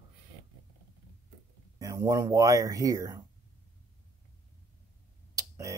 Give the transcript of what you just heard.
And one wire here.